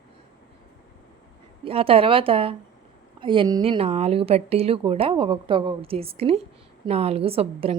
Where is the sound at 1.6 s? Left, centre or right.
Right.